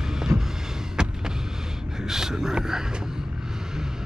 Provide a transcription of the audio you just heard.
He's sitting right there.